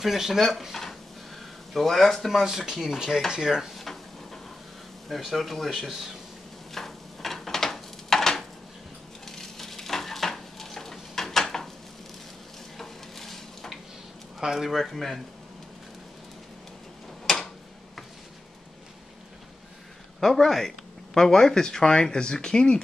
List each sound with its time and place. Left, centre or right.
0.0 s speech: centre
2.4 s speech: centre
3.7 s drawer open or close: centre
5.1 s speech: centre
6.7 s a sound: centre
9.2 s stir: centre
12.7 s stir: centre
14.4 s speech: centre
20.2 s speech: centre